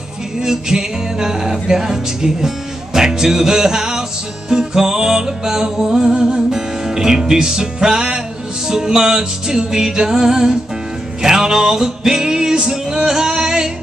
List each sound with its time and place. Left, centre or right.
0.4 s music: centre